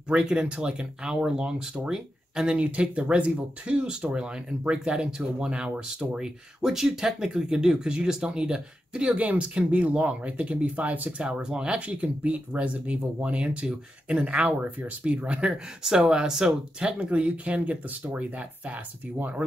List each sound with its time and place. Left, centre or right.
0.1 s speech: right
9.2 s speech: right; by 16.9 s centre
17.0 s speech: right